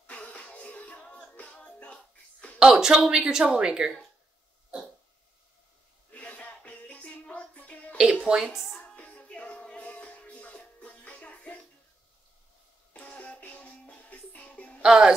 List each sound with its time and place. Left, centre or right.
0.0 s music: left
2.6 s speech: centre
6.1 s music: left
8.2 s a woman's voice: centre
8.8 s music: left
12.9 s music: left
14.8 s music: centre